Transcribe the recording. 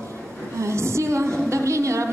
Сила давления равна.